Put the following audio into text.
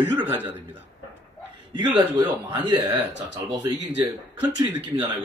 여유를 가져야 됩니다. 이걸 가지고요, 만일에, 자, 잘 보세요. 이게 이제 컨트리 느낌이잖아요.